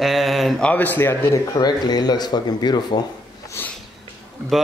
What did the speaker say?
And obviously I did it correctly. It looks fucking beautiful. But